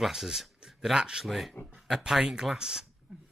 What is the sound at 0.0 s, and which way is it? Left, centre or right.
Speech, centre.